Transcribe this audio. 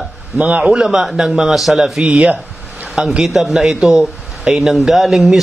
Mga ulama ng mga Salafiyah. Ang kitab na ito ay nanggaling.